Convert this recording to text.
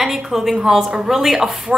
Any clothing hauls are really affordable.